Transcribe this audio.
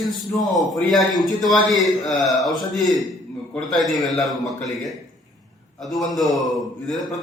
ಫ್ರೀಯಾಗಿ, ಉಚಿತವಾಗಿ ಔಷಧಿ ಕೊಡ್ತಾ ಇದ್ದೀವಿ ಎಲ್ಲರಿಗೂ ಮಕ್ಕಳಿಗೆ. ಅದು ಒಂದು ಇದೆ.